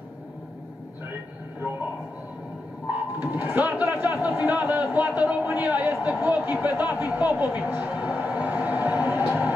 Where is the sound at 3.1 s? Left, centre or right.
Right.